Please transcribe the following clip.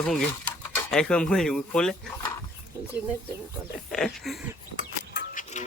શું કે આંખો ખોલી ખોલે. ખુલતી નથી, શું કરે?